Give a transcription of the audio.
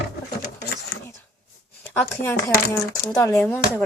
하도록 하겠습니다. 아, 그냥 제가 그냥 둘 다 레몬색을.